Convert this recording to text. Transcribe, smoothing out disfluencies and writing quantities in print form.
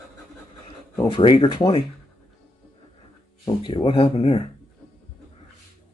Going for 8 or 20. Okay, what happened there?